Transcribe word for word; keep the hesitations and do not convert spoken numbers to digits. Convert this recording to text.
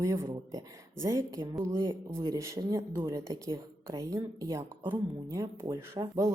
Європі, за якими були вирішені долі таких країн, як Румунія, Польща, Болгарія.